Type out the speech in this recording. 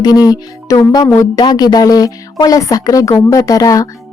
ಇದ್ದೀನಿ. ತುಂಬಾ ಮುದ್ದಾಗಿದ್ದಾಳೆ, ಒಳ್ಳೆ ಸಕ್ಕರೆ ಗೊಂಬೆ ತರ.